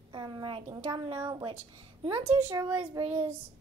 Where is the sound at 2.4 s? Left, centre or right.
Centre.